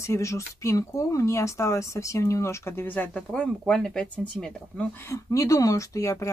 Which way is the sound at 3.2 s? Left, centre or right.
Centre.